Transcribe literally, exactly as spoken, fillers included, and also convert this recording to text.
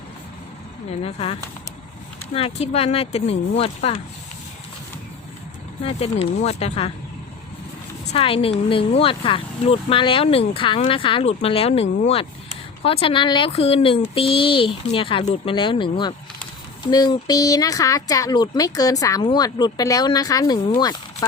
เนี่ยนะคะ น่าคิดว่าน่าจะหนึ่งงวดป่ะ น่าจะหนึ่งงวดนะคะ ใช่หนึ่งหนึ่งงวดค่ะ หลุดมาแล้วหนึ่งครั้งนะคะ หลุดมาแล้วหนึ่งงวด เพราะฉะนั้นแล้วคือหนึ่งปีเนี่ยค่ะ หลุดมาแล้วหนึ่งงวดหนึ่งปีนะคะ จะหลุดไม่เกินสามงวด หลุดไปแล้วนะคะหนึ่งงวด